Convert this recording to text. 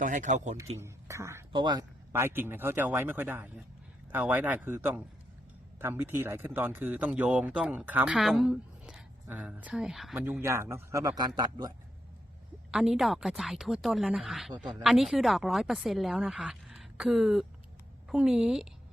ต้องให้เขาโคนกิ่ง ค่ะ เพราะว่าปลายกิ่งเนี่ยเขาจะเอาไว้ไม่ค่อยได้นะถ้าเอาไว้ได้คือต้องทำวิธีหลายขั้นตอนคือต้องโยงต้องค้ำต้อง ค้ำใช่ค่ะ มันยุ่งยากเนาะสำหรับการตัดด้วย อันนี้ดอกกระจายทั่วต้นแล้วนะคะ ทั่วต้นแล้ว อันนี้คือดอก100%แล้วนะคะ คือพรุ่งนี้